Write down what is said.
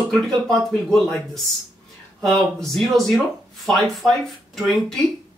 Critical path will go like this: 0, 0, 5, 5, 20,